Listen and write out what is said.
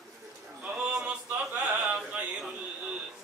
وهو مصطفى خير.